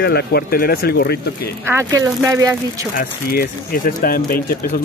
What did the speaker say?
La cuartelera es el gorrito que... Ah, que los me habías dicho. Así es, ese está en 20 pesos.